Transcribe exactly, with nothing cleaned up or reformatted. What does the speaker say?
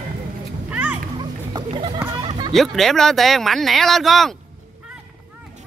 Dứt điểm lên tiền, mạnh mẽ lên con.